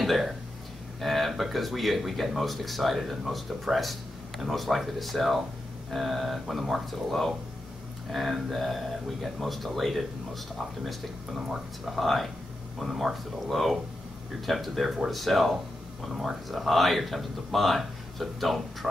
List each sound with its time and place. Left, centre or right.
0.0 s a sound: centre
1.0 s speech: centre
11.4 s speech: centre
16.4 s speech: centre